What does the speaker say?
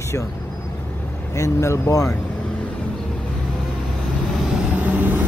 In Melbourne.